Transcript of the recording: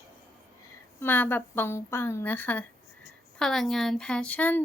มาแบบปังๆนะคะ พลังงาน passion.